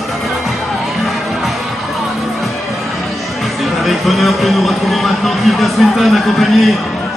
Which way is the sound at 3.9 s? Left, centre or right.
Centre.